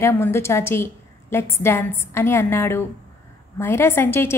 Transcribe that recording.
ముందు చాచి let's dance అని అన్నాడు. మైరా సంజయ్.